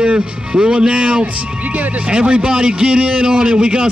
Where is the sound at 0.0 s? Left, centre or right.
Centre.